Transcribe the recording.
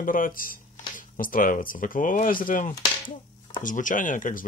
Набирать, настраиваться в эквалайзере. Ну, звучание как звучание.